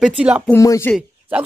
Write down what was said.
Petit là pour manger.